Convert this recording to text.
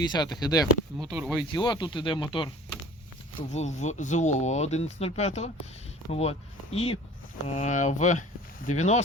50-х іде мотор YTO, тут іде мотор в Злова 1105. Вот. І в 90.